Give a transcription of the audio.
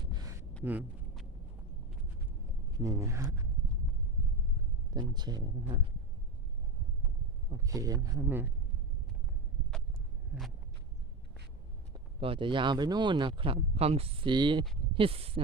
นี่นะฮะ ต้นแฉนะฮะ โอเคนะครับเนี่ย ก็จะยาวไปนู่นนะครับคำสีฮิส